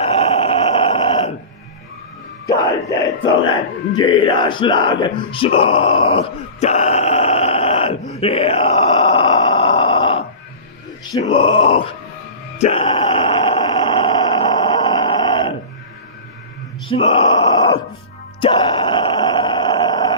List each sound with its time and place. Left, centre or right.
0.0 s grunt: left
2.4 s a sound: centre
11.1 s speech: left
12.5 s groan: left
16.8 s groan: left